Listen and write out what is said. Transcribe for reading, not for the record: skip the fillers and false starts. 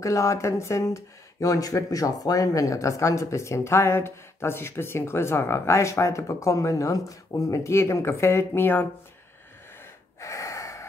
Geladen sind. Ja, und ich würde mich auch freuen, wenn ihr das Ganze ein bisschen teilt, dass ich ein bisschen größere Reichweite bekomme, ne? Und mit jedem gefällt mir.